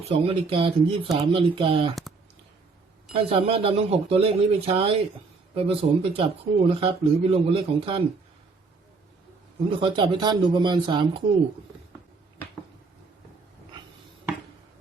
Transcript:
22 นาฬิกาถึง 23 นาฬิกา ท่านสามารถนำทั้ง 6 ตัวเลขนี้ไปใช้ ไปผสมไปจับคู่นะครับ หรือไปลงกับเลขของท่าน ผมจะขอจับให้ท่านดูประมาณ 3 คู่